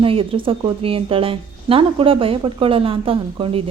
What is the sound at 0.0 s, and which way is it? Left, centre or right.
A woman's voice, right.